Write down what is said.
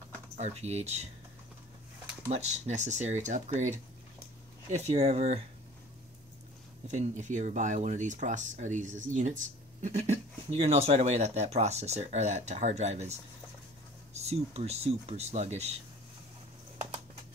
RPH, much necessary to upgrade. If you ever buy one of these process or these units, you're gonna notice right away that that processor or that hard drive is super, super sluggish.